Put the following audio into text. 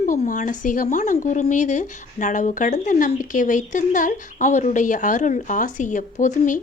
மானசீகமான குரு மீது நளவு கடந்த நம்பிக்கை வைத்திருந்தால் அவருடைய அருள் ஆசி எப்போதுமே.